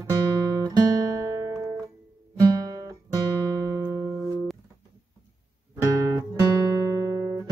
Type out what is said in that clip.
(no speech)